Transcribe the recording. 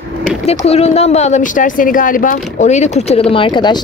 Bir de kuyruğundan bağlamışlar seni galiba. Orayı da kurtaralım arkadaşlar.